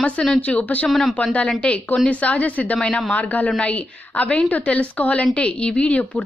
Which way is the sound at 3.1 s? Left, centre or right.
Left.